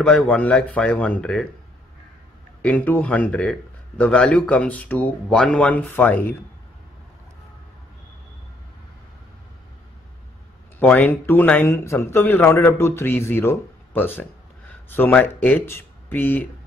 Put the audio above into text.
By 1,00,500 into 100, the value comes to 115.29 something. So we'll round it up to 30%. So my HPI